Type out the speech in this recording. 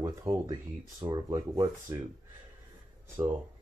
Withhold the heat, sort of like a wetsuit. So.